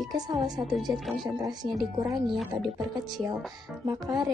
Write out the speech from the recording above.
Jika salah satu zat konsentrasinya dikurangi atau diperkecil, maka